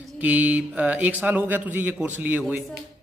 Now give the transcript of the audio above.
कि एक साल हो गया तुझे ये कोर्स लिए हुए।